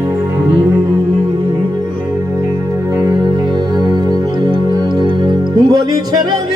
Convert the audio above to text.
বলি ছেড়ে।